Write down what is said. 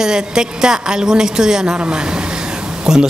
Detecta algún estudio anormal? Cuando